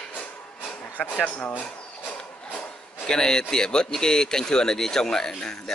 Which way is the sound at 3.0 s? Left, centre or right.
Centre.